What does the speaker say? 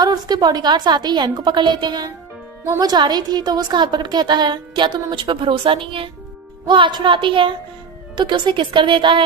और उसके बॉडीगार्ड्स आते ही यान को पकड़ लेते हैं। मोमो जा रही थी तो वो उसका हाथ पकड़ कहता है, क्या तुम्हें मुझ पर भरोसा नहीं है? वो हाथ छुड़ाती है तो क्यों उसे किस कर देता है।